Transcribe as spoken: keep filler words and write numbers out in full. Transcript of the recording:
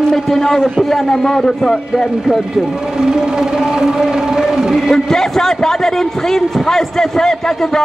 Mit den Europäern ermordet werden könnten. Und deshalb hat er den Friedenspreis der Völker gewonnen.